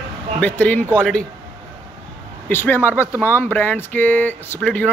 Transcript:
बेहतरीन क्वालिटी। इसमें हमारे पास तमाम ब्रांड्स के स्प्लिट यूनिट।